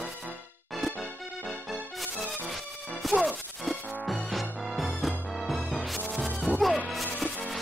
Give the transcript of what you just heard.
(no speech)